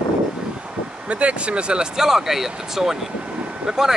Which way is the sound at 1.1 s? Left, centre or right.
Right.